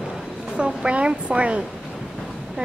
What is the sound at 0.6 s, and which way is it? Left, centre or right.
Speech, right.